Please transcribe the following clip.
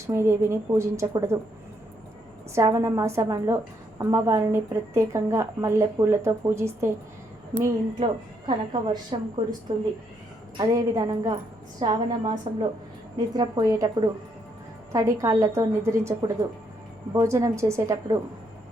లక్ష్మీదేవిని పూజించకూడదు. శ్రావణ మాసంలో అమ్మవారిని ప్రత్యేకంగా మల్లెపూలతో పూజిస్తే మీ ఇంట్లో కనక వర్షం కురుస్తుంది. అదేవిధంగా శ్రావణ మాసంలో నిద్రపోయేటప్పుడు తడి కాళ్ళతో నిద్రించకూడదు. భోజనం చేసేటప్పుడు.